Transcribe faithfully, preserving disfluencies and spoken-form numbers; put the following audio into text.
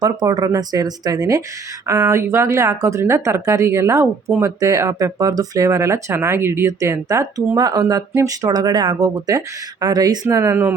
ಪೌಡ್ರನ್ನು ಸೇರಿಸ್ತಾ ಇದ್ದೀನಿ. ಇವಾಗಲೇ ಹಾಕೋದ್ರಿಂದ ತರಕಾರಿಗೆಲ್ಲ ಉಪ್ಪು ಮತ್ತು ಪೆಪ್ಪರ್ದು ಫ್ಲೇವರೆಲ್ಲ ಚೆನ್ನಾಗಿ ಹಿಡಿಯುತ್ತೆ ಅಂತ. ತುಂಬ ಒಂದು ಹತ್ತು ನಿಮಿಷದೊಳಗಡೆ ಆಗೋಗುತ್ತೆ. ಆ ರೈಸ್ನ ನಾನು.